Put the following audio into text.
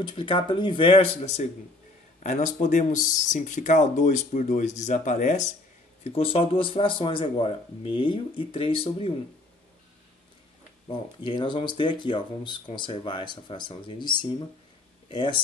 Multiplicar pelo inverso da segunda. Aí nós podemos simplificar, ó, 2 por 2 desaparece, ficou só duas frações agora, meio e 3 sobre 1. Bom, e aí nós vamos ter aqui, ó, vamos conservar essa fraçãozinha de cima. Essa